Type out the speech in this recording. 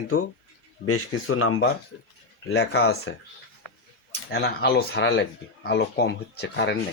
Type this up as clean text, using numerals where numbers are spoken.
কিন্তু বেশ কিছু নাম্বার লেখা আছে। এনা আলো ছাড়া লাগবে, আলো কম হচ্ছে, কারেন্ট নেই।